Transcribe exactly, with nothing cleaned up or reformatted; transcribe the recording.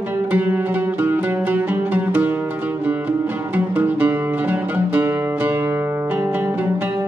(no speech)